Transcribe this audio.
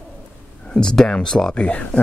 It's damn sloppy.